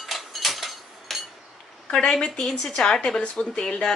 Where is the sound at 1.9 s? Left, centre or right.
Centre.